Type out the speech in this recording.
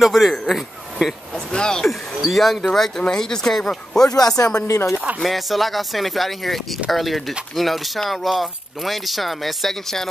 Over there. Let's go. The young director, man. He just came from, where's you at, San Bernardino? Man, so like I was saying, if y'all didn't hear it earlier, you know, Deshaun Raw, Dwayne Deshaun, man, second channel.